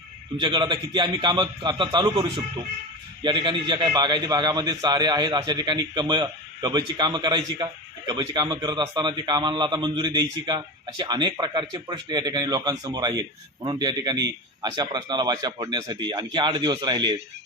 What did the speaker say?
तुमच्याकडे आता किती आम्ही कामं आता चालू करू शकतो? या ठिकाणी ज्या काही बागायती भागामध्ये चारे आहेत, अशा ठिकाणी कबची कामं करायची का? कबची कामं करत असताना ती कामांना आता मंजुरी द्यायची का? असे अनेक प्रकारचे प्रश्न या ठिकाणी लोकांसमोर आहेत. म्हणून त्या ठिकाणी अशा प्रश्नाला वाचा फोडण्यासाठी आणखी 8 दिवस राहिले.